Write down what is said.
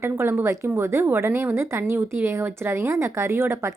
Mutton குழம்பு வைக்கும்போது உடனே வந்து தண்ணி ஊற்றி வேக வச்சிடாதீங்க. அந்த கறியோட பச்சை